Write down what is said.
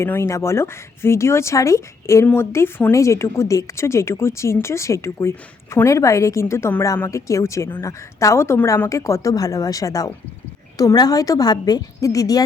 চেনোই না বলো? ভিডিও ছাড়ি, এর মধ্যেই ফোনে যেটুকু দেখছো, যেটুকু চিনছো সেটুকুই। ফোনের বাইরে কিন্তু তোমরা আমাকে কেউ চেনো না, তাও তোমরা আমাকে কত ভালোবাসা দাও। তোমরা হয়তো ভাববে যে দিদি।